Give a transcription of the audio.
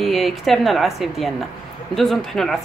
كتابنا العصير ديالنا. ندوزو نطحنوا العصير.